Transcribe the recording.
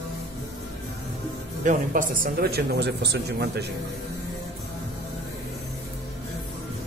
Abbiamo un impasto al 60% come se fosse un 55%.